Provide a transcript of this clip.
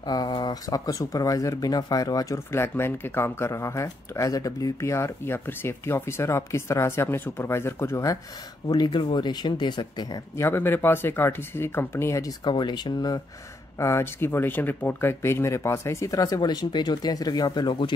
आपका सुपरवाइज़र बिना fire watch और फ्लैगमैन के काम कर रहा है, तो as a WPR या फिर सेफ्टी ऑफिसर आप किस तरह से अपने सुपरवाइज़र को जो है वो लीगल वॉयलेशन दे सकते हैं। यहाँ पे मेरे पास एक RTC company है जिसकी वॉयलेशन रिपोर्ट का एक पेज मेरे पास है। इसी तरह से वॉयलेशन पेज होते हैं, सिर्फ यहाँ पे लोगो।